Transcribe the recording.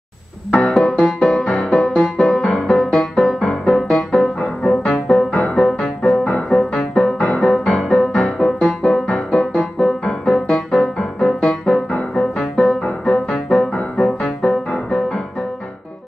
(no speech)